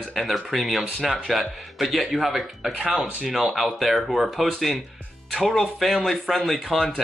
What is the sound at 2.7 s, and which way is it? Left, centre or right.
Speech, centre.